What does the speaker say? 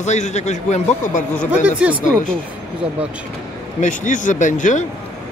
Zajrzeć jakoś głęboko bardzo, żeby Edycję NFC znaleźć. Skrótów, zobacz. Myślisz, że będzie?